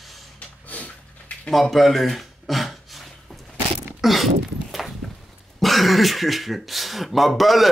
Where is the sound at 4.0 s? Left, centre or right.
Centre.